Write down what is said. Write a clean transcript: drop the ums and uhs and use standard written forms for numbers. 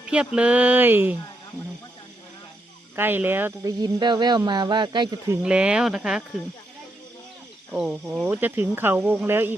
เพียบเลย ใกล้แล้วได้ยินแว่วๆมาว่าใกล้จะถึงแล้วนะคะคือ โอ้โห จะถึงเขาวงแล้วอีก